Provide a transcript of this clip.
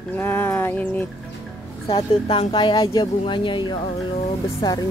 Nah, ini satu tangkai aja bunganya, ya Allah besarnya.